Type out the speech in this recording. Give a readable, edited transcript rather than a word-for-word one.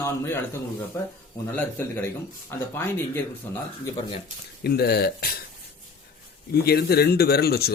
4 முறை அழுத்தம் கொடுக்குறப்ப உங்களுக்கு நல்ல ரிசல்ட் கிடைக்கும். அந்த பாயிண்ட் எங்கே இருக்குன்னு சொன்னால் இங்கே பாருங்க, இங்கேருந்து 2 விரல் வச்சுக்கோங்க.